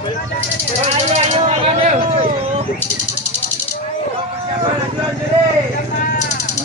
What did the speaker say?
Ayo, ayo, ayo.